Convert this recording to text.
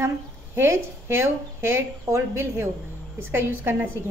हम has, have, had और will have इसका यूज़ करना सीखेंगे।